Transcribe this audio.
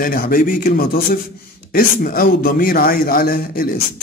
تاني يا حبايبي، كلمة تصف اسم أو ضمير عايد على الاسم.